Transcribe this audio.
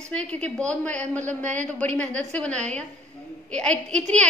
इसमें, क्योंकि बहुत मतलब मैंने तो बड़ी मेहनत से बनाया है इतनी।